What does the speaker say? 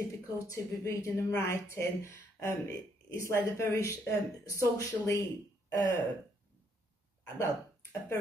Difficulty with reading and writing. He's led a very socially, well, a very